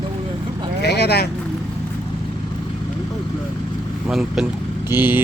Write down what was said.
แข็งอะนะ มันเป็นกี